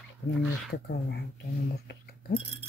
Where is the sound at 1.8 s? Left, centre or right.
Left.